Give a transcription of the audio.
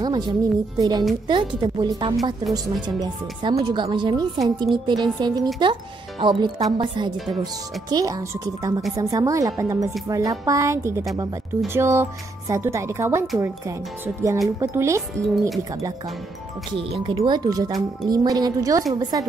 Macam ni meter dan meter, kita boleh tambah terus macam biasa. Sama juga macam ni, sentimeter dan sentimeter, awak boleh tambah sahaja terus. Okey, so kita tambahkan sama-sama. 8 tambah 0, 8, 3 tambah 4, 7, 1 tak ada kawan, turunkan. So jangan lupa tulis unit dekat belakang. Okey, yang kedua, 7 tambah 5 dengan 7, siapa besar?